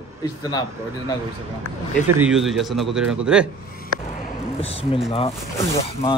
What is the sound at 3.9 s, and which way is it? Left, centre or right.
Basketball bounce, right.